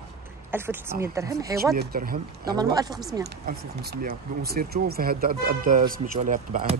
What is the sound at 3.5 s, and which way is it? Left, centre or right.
Speech, right.